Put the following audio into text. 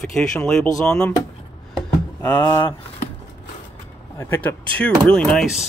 Labels on them. I picked up two really nice